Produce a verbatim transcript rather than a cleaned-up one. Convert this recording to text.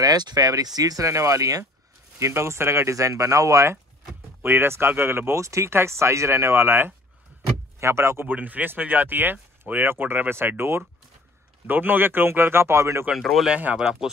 Rest fabric seats रहने वाली हैं, जिन पर उस तरह का डिजाइन बना हुआ है। और ये कार का बॉक्स ठीक ठाक साइज रहने वाला है। यहाँ पर आपको वुडन फिनिश मिल जाती है। और ये आपको driver side door, door हो गया क्रोम कलर का, power window control है। यहाँ पर आपको।